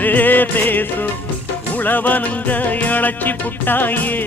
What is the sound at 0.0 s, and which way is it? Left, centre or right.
Music, left.